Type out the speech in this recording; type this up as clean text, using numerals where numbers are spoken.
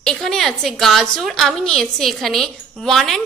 এখানে আছে গাজর, আমি নিয়েছি এখানে 1।